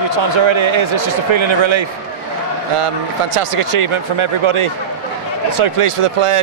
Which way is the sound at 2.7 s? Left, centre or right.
Right.